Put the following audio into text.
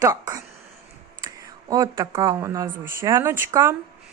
Так, от така у нас згущеночка.